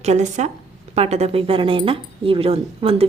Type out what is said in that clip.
ಕೆಲಸ, ಪಾಠದ ವಿವರಣೆಯನ್ನು ಈ ಒಂದು.